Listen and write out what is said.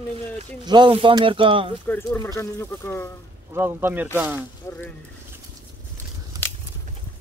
Radon tamyarka. Lluchkaris urmarkani ñukaka. Radon tamyarka. Arre.